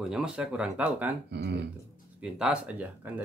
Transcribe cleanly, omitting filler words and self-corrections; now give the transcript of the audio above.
Mas saya kurang tahu kan, gitu. Sepintas aja kan.